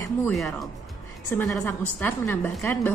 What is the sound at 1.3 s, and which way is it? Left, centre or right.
A woman's voice, centre.